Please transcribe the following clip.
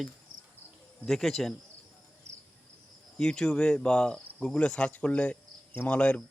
দেখেছেন ইউটিউবে বা গুগলে সার্চ করলে হিমালয়ের।